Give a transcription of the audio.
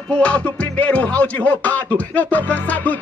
Pro alto, primeiro round roubado. Eu tô cansado.